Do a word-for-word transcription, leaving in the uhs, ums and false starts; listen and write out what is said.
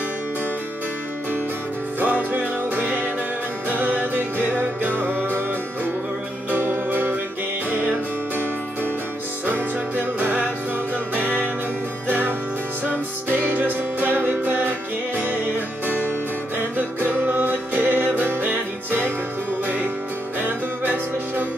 Fall turn a winter, another year gone, over and over again. Some took their lives from the land and moved out, some stayed just to plow it back in. And the good Lord giveth and he taketh away, and the restless shall